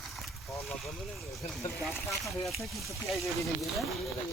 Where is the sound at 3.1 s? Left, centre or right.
Centre.